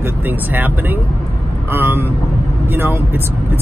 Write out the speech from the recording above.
Good things happening. You know, it's